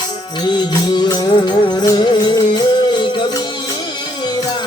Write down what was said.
જીઓ રે કબીરા.